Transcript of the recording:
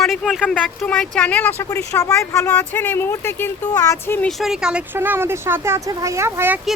আলাইকুম, welcome back to my channel. আশা করি সবাই ভালো আছেন। এই মুহূর্তে কিন্তু আছি মিশরি কালেকশনে, আমাদের সাথে আছে ভাইয়া। ভাইয়া কি